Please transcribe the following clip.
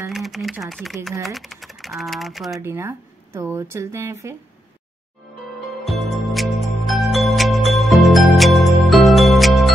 रहे हैं अपने चाची के घर फॉर डिनर, तो चलते हैं फिर।